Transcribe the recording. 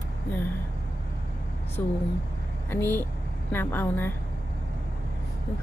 เนี่ย สูง อันนี้นับเอานะ